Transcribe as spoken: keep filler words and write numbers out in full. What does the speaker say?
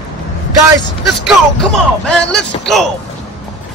Guys, let's go. Come on, man. Let's go.